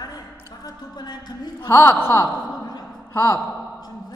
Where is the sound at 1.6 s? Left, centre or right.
Left.